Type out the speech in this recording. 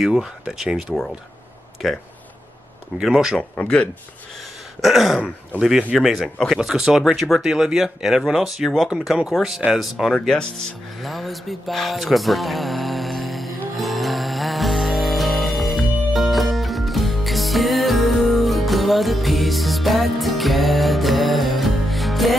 You that changed the world. Okay. I'm getting emotional. I'm good. Olivia, you're amazing. Okay, let's go celebrate your birthday, Olivia, and everyone else. You're welcome to come, of course, as honored guests. Let's go have a birthday. 'Cause you glue all the pieces back together. Yeah.